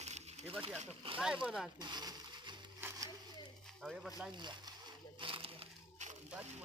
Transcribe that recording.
ଏ ବାଟେ ଆସ। କାଇଁ ବନା ଅଛି? ଆଉ ଏ ବାଟେ ଲାଇନ୍ ନିଆ।